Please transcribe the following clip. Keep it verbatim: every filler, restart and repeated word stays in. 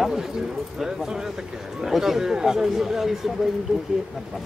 Один А Зібралися два індуки. На два.